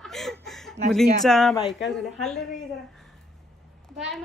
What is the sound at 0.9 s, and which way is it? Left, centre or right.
Speech, centre.